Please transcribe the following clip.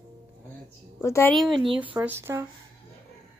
I had to. Was that even you first off? No.